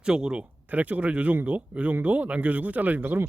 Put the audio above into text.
대략적으로 요 정도 남겨주고 잘라줍니다. 그럼.